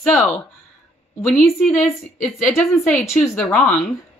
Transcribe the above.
So when you see this, it doesn't say choose the wrong.